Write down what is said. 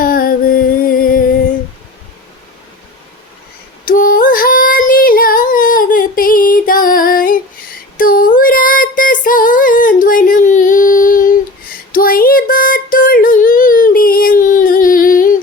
ത്വാഹാ നിലാവ് പെയ്താൽ തോരാത്ത സാന്ത്വനം, ത്വയ്ബ തുളുമ്പിയെങ്ങും.